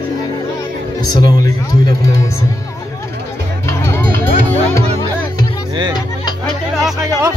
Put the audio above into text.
Assalomu alaykum, to'ylar qutlug' bo'lsin.